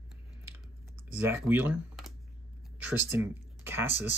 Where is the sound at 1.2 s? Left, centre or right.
Centre.